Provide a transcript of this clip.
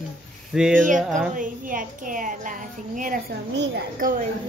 Sí, yo como decía que a la señora, su amiga, como decía.